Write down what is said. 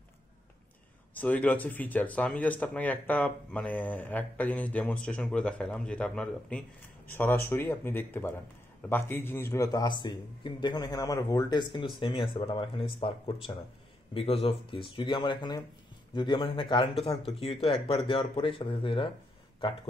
So এগুলো হচ্ছে feature. So আমি জাস্ট আপনাকে একটা জিনিস ডেমনস্ট্রেশন করে দেখাইলাম, যেটা আপনি সরাসরি আপনি দেখতে পারেন। বাকি জিনিসগুলো তো আছেই, কিন্তু দেখুন এখানে আমার ভোল্টেজ কিন্তু সেমই আছে, বাট আমার এখানে স্পার্ক করছে না because of this. যদি আমার এখানে কারেন্টও থাকতো কি হইতো, একবার দেওয়ার পরে সাথে সাথে এরা কাট।